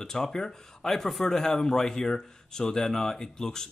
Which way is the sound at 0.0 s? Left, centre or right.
Centre.